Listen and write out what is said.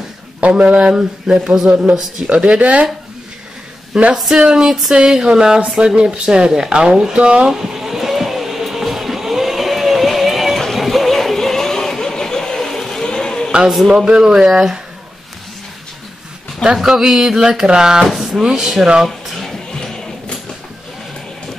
Omylem nepozorností odjede. Na silnici ho následně přejede auto. A z mobilu je takovýhle krásný šrot.